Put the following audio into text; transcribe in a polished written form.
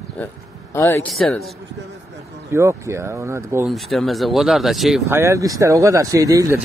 Ha, 2 senedir. Yok ya, ona kovulmuş demez. O kadar da şey, hayal güçler o kadar şey değildir.